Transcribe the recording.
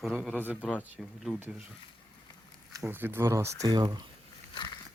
Розібрати його, люди вже возле двора стояли.